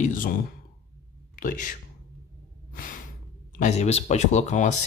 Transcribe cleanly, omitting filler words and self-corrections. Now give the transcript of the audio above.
1, 2. Mas aí você pode colocar um.